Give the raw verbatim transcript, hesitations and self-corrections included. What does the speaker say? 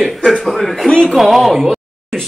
그니까 여.